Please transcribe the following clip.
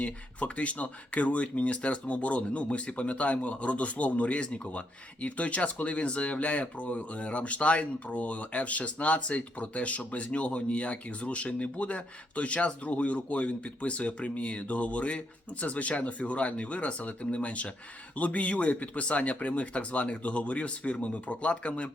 Фактично керують Міністерством оборони. Ну, ми всі пам'ятаємо родословну Резнікова. І в той час, коли він заявляє про Рамштайн, про F-16, про те, що без нього ніяких зрушень не буде, в той час другою рукою він підписує прямі договори. Ну, це, звичайно, фігуральний вираз, але тим не менше лобіює підписання прямих так званих договорів з фірмами-прокладками.